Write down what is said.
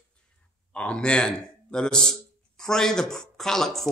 Amen. Let us pray the collect.